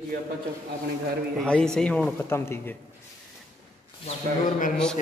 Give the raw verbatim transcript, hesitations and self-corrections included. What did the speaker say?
अपने घर भी। हाई सही हुण खत्म थी गए।